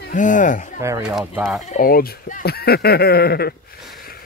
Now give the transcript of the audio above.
Yeah. Very odd that. Odd.